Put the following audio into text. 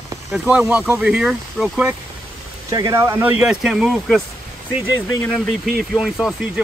Let's go ahead and walk over here real quick. Check it out. I know you guys can't move because CJ's being an MVP. If you only saw CJ.